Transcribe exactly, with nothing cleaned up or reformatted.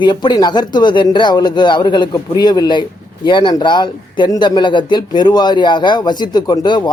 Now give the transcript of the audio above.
எப்படி நகர்த்துவதென்று அவர்களுக்கு அவர்களுக்கு புரியவில்லை. ஏனென்றால் தென் தமிழகத்தில் பெருவாரியாக வசித்து கொண்டு.